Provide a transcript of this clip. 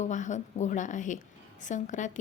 वाहन घोडा आहे. संक्रांती.